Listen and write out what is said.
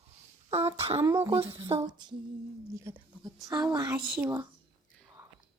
아, 다 먹었어. 네가 다 먹었지. 네가 다 먹었지. 아우, 아쉬워.